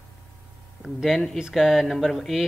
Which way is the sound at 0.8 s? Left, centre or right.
Centre.